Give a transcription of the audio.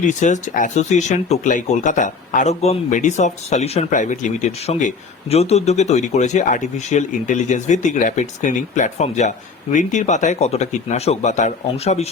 Research association Toklai Kolkata Arogyam Medisoft solution private limited সঙ্গে যৌথ উদ্যোগে তৈরি করেছে আর্টিফিশিয়াল ইন্টেলিজেন্স ভিত্তিক rapid screening platform, যা গ্রিন টির পাতায় কতটা কীটনাশক বা তার অংশাবশেষ।